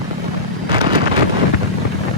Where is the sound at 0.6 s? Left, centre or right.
Centre.